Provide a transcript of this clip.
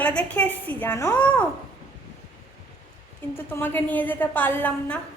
মেলা দেখে এসছি জানো, কিন্তু তোমাকে নিয়ে যেতে পারলাম না।